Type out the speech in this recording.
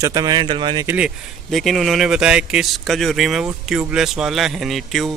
था मैंने डलवाने के लिए, लेकिन उन्होंने बताया कि इसका जो रिम है वो ट्यूबलेस वाला है नहीं, ट्यूब।